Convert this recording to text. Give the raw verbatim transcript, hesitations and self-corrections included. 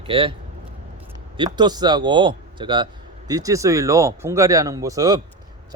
이렇게 립토스하고 제가 리치소일로 분갈이하는 모습.